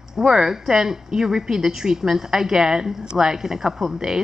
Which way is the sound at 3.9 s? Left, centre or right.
Right.